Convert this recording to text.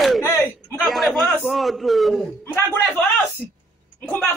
Hey, mukagule volosi. Mukagule volosi. Nkhumba.